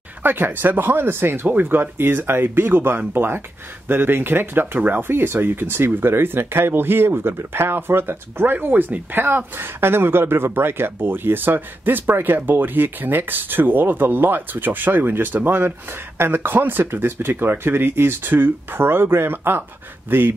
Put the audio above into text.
Okay, so behind the scenes, what we've got is a BeagleBone Black that has been connected up to Ralphie. So you can see we've got our Ethernet cable here, we've got a bit of power for it, that's great, always need power. And then we've got a bit of a breakout board here. So this breakout board here connects to all of the lights, which I'll show you in just a moment. And the concept of this particular activity is to program up the